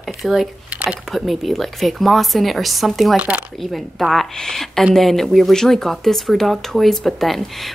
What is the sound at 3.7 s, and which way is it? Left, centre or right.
Speech, centre.